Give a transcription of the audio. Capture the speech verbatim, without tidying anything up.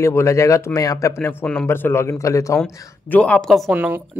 लिए बोला जाएगा। तो मैं यहाँ पे अपने फ़ोन नंबर से लॉगिन कर लेता हूँ। जो आपका फ़ोन।